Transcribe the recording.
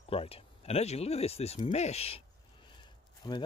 Great. And as you look at this, this mesh, I mean,